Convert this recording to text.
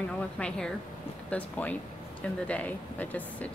On with my hair at this point in the day. It